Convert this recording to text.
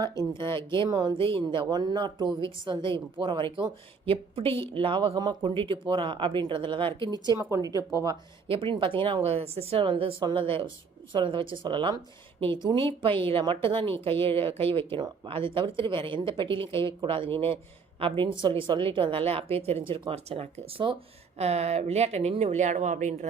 இந்த கேமை வந்து இந்த 1 or 2 weeks வந்து போகிற வரைக்கும் எப்படி லாவகமாக கொண்டுட்டு போகிறா அப்படின்றதுல தான் இருக்குது. நிச்சயமாக கொண்டுட்டு போவா. எப்படின்னு பார்த்தீங்கன்னா, அவங்க சிஸ்டர் வந்து சொன்னதை வச்சு சொல்லலாம். நீ துணி பையில் மட்டும்தான் நீ கை வைக்கணும், அது தவிர்த்துட்டு வேறு எந்த பெட்டிலையும் கை வைக்கக்கூடாது நீனு அப்படின்னு சொல்லிட்டு வந்தாலே அப்பயே தெரிஞ்சிருக்கும் அர்ச்சனாக்கு. ஸோ விளையாட்டை நின்று விளையாடுவோம் அப்படின்ற.